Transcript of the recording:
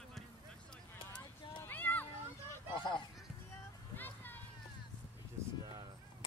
Good job, Sam. Oh. Just.